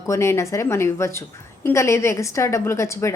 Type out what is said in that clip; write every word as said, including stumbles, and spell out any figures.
కొనైనా సరే మనం ఇవ్వచ్చు. ఇంకా లేదు ఎక్స్ట్రా డబ్బులు ఖర్చు పెట్టి.